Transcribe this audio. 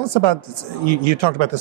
Tell us about, you talked about the